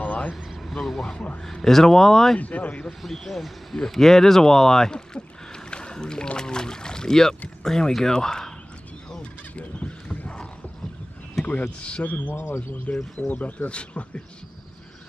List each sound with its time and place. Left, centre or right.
0.0 s vehicle: left
0.6 s vehicle: centre
1.4 s speech: centre
2.3 s speech: left
3.0 s speech: centre
5.7 s a sound: left
6.3 s speech: centre
9.6 s goose: left
10.0 s a sound: left
11.4 s speech: left
13.3 s speech: left
13.7 s speech: left